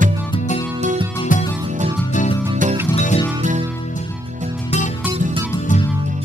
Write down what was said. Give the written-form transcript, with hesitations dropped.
(no speech)